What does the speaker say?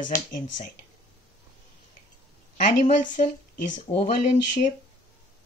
Inside. Animal cell is oval in shape.